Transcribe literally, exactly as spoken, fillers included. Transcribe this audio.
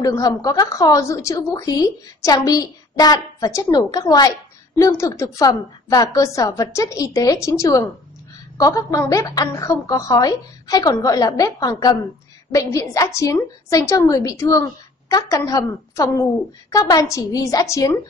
Đường hầm có các kho dự trữ vũ khí, trang bị, đạn và chất nổ các loại, lương thực thực phẩm và cơ sở vật chất y tế chiến trường. Có các băng bếp ăn không có khói, hay còn gọi là bếp hoàng cầm, bệnh viện dã chiến dành cho người bị thương, các căn hầm, phòng ngủ, các ban chỉ huy dã chiến.